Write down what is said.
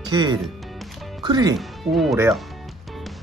ケール、クリリン、おー、レア。